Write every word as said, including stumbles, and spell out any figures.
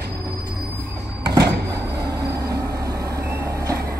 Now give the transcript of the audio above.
(no speech)